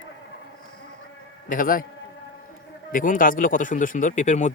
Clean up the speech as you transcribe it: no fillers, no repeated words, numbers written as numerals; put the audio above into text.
দেখা যায়। দেখুন গাছগুলো কত সুন্দর সুন্দর পেঁপের মধ্যে।